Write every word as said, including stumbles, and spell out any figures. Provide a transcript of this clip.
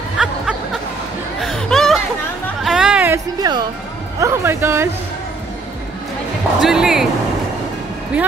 Oh, eh, si ndio? Oh my gosh. Julie. We have